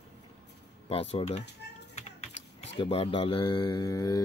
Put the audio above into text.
Password है। उसके बाद डालें।